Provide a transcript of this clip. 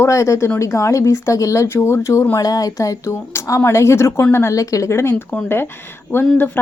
ಆಯ್ತಾಯ್ತು ನೋಡಿ, ಗಾಳಿ ಬೀಸಿದಾಗೆಲ್ಲ ಜೋರು ಜೋರು ಮಳೆ ಆಯ್ತಾಯಿತು. ಆ ಮಳೆಗೆ ಹೆದ್ರುಕೊಂಡು ನಾನು ಅಲ್ಲೇ ಕೆಳಗಡೆ ನಿಂತ್ಕೊಂಡೆ. ಒಂದು.